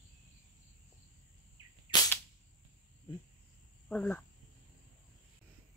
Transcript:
Wala.